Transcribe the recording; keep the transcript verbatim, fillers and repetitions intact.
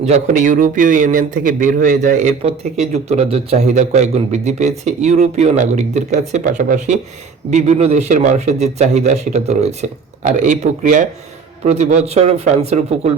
যখন ইউরোপীয় ইউনিয়ন থেকে বের হয়ে যায়, এরপর থেকে যুক্তরাজ্যের চাহিদা কয়েকগুণ বৃদ্ধি পেয়েছে ইউরোপীয় নাগরিকদের কাছে। পাশাপাশি বিভিন্ন দেশের মানুষের যে চাহিদা সেটা তো রয়েছে। আর এই প্রক্রিয়ায় প্রতি বছর ফ্রান্সের উপকূল।